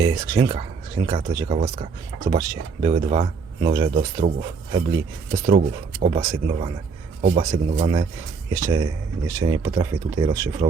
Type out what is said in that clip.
Skrzynka to ciekawostka. Zobaczcie, były dwa noże do strugów, hebli do strugów, oba sygnowane. Oba sygnowane. Jeszcze nie potrafię tutaj rozszyfrować.